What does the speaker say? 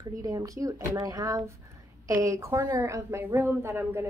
Pretty damn cute. And I have a corner of my room that I'm gonna